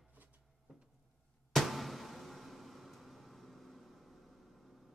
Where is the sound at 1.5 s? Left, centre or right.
Centre.